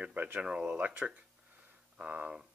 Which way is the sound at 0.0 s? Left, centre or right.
Right.